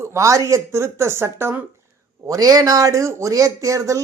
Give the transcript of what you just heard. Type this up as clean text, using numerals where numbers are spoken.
வாரிய திருத்த சட்டம், ஒரே நாடு ஒரே தேர்தல்.